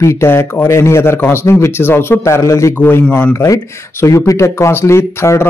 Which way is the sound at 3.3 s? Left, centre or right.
Left.